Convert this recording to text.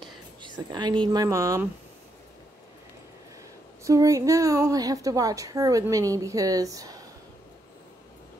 She's like, I need my mom. So right now I have to watch her with Minnie because